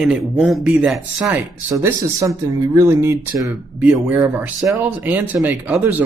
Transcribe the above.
And it won't be that site. So this is something we really need to be aware of ourselves and to make others